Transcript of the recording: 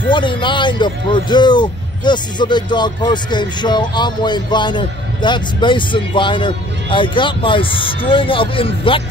29 to Purdue. This is a Big Dog postgame show. I'm Wayne Viener. That's Mason Viener. I got my string of invectives.